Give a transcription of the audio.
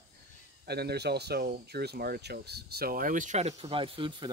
And then there's also Jerusalem artichokes. So I always try to provide food for them.